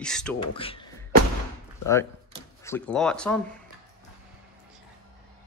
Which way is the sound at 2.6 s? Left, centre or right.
Centre.